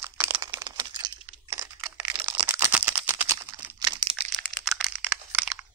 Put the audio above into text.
(no speech)